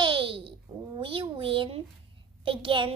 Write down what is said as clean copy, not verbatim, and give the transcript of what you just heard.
Hey, we win again.